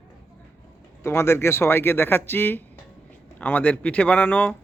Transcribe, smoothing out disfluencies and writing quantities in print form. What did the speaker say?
তোমাদেরকে সবাইকে দেখাচ্ছি আমাদের পিঠে বানানো।